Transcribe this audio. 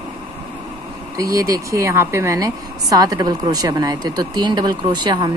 तो ये देखिए यहाँ पे मैंने 7 डबल क्रोशिया बनाए थे, तो 3 डबल क्रोशिया हमने।